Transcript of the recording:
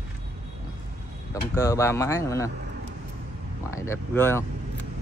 Động cơ ba máy nữa nè, máy đẹp ghê không?